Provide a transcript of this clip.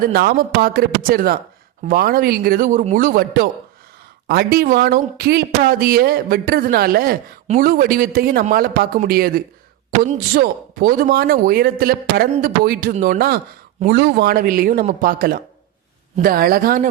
அது நாம் பார்க்குற பிக்சர் தான். வானவில்ங்கிறது ஒரு முழு வட்டம். அடிவானம் கீழ்ப்பாதியை வெட்டுறதுனால முழு வடிவத்தையும் நம்மால் பார்க்க முடியாது. கொஞ்சம் போதுமான உயரத்தில் பறந்து போயிட்டு இருந்தோன்னா முழு வானவில்லையும் நம்ம பார்க்கலாம். இந்த அழகான